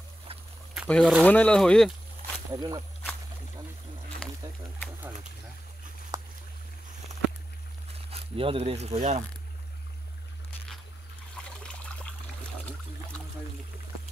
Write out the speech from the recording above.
Pues agarró una y la dejó ir. ¿Y dónde crees que collaron?